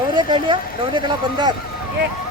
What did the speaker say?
नवरे कहलिया, नवरे कला बंदर।